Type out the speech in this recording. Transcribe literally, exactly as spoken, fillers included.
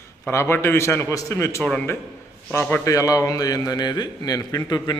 Property విషయానికి వస్తే మీరు చూడండి, ప్రాపర్టీ ఎలా ఉంది ఏందనేది నేను pin to pin.